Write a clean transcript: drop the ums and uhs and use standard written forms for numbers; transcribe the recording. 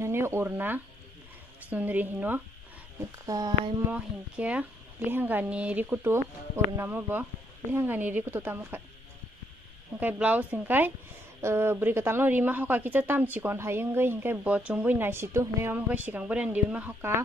Hani urna sunri hino kai mo hinke lehenga ni rikutu urna mo bo lehenga ni rikutu tamo khai hingkai blouse hingkai bwrwi kwtal no rima hoka kisa tam chikon hai wngwi hingkai bo chumbui naisitu hinui omo khe sikang beren riwima hoka.